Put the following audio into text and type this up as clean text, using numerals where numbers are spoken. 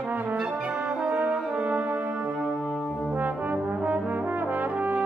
(no speech)